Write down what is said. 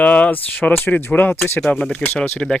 সরাসরি ঝোড়া হচ্ছে সেটা আপনাদেরকে সরাসরি।